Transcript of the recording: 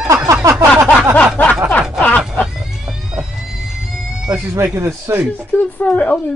Oh, she's making a soup. She's going to throw it on him.